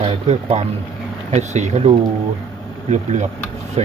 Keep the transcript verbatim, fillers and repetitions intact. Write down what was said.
เพื่อความให้สีเขาดู เหลือบๆสวย